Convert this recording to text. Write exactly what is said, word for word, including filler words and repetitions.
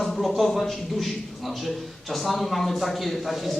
Blokować i dusić. To znaczy czasami mamy takie, takie